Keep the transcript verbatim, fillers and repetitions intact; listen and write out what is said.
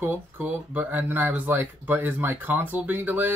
Cool, cool. But and then I was like, but is my console being delayed?